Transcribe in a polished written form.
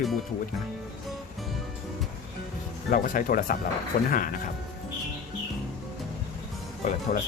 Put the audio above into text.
คือบลูทูธนะ เราก็ใช้โทรศัพท์เราค้นหานะครับ เปิดโทร